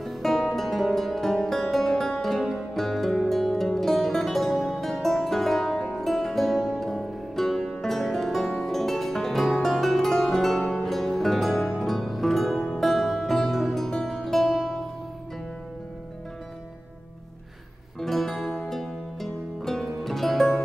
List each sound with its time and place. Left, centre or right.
0.0 s music: centre
12.5 s music: centre
12.8 s music: centre
18.0 s music: centre